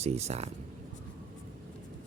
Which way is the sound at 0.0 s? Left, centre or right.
Right.